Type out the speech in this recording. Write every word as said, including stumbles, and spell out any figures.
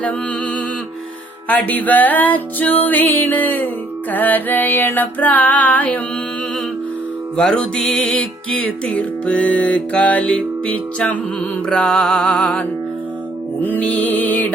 അടിവച്ചു വീണ് കരയണ പ്രായം, വറുതിക്ക് തീർപ്പ് കലിപ്പിച്ചമ്പ്രാൻ ഉണ്ണീട.